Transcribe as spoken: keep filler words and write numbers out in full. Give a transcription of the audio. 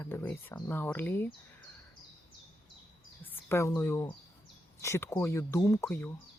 Дивися, на орлі з певною чіткою думкою.